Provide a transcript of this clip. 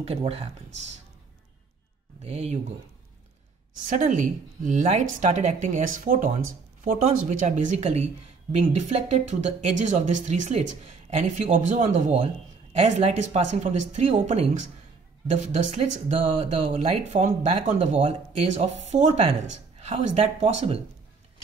Look at what happens. There you go. Suddenly, light started acting as photons, photons which are basically being deflected through the edges of these three slits. And if you observe on the wall, as light is passing from these three openings, the light formed back on the wall is of four panels. How is that possible?